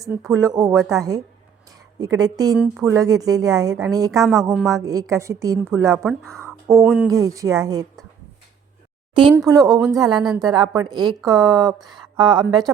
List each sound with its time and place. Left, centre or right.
0.3 s a woman's voice: centre
0.8 s speech: centre
2.0 s a woman's voice: centre
4.2 s a woman's voice: centre
6.3 s a sound: centre
6.8 s a woman's voice: centre
9.3 s a woman's voice: centre